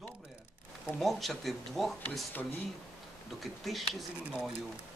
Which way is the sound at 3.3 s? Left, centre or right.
Centre.